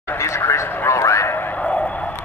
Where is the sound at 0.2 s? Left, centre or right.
Left.